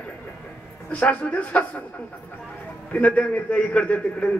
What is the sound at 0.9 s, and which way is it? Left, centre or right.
Speech, centre.